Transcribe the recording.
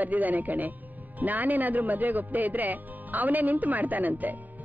ಬರ್ದಿದ್ದಾನೆ ಕಣೆ. ನಾನೇನಾದ್ರೂ ಮದ್ವೆಗೆ ಒಪ್ಪದೆ ಇದ್ರೆ ಅವನೇ ನಿಂತು ಮಾಡ್ತಾನಂತೆ.